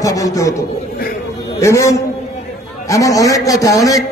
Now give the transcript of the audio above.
বলতে হতো এবং এমন অনেক কথা, অনেক।